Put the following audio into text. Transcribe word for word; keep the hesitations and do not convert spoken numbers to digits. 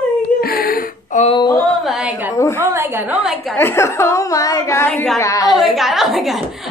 Oh, oh my god. Oh my god. Oh my god. Oh my god. Oh my god. Oh my god. Oh my god.